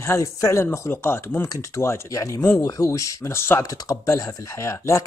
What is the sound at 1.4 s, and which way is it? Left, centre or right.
Speech, left.